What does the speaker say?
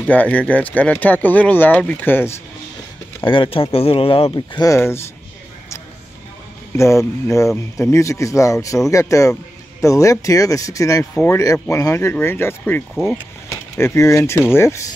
Got here, guys. Gotta talk a little loud because I gotta talk a little loud because the music is loud. So we got the lift here, the 69 Ford F100 range. That's pretty cool if you're into lifts.